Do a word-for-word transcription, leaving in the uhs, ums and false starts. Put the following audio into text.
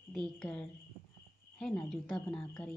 देकर, है ना, जूता बनाकर।